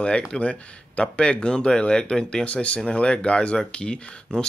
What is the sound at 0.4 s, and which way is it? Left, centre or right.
Speech, left.